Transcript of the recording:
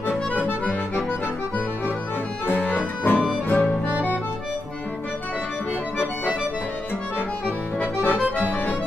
(no speech)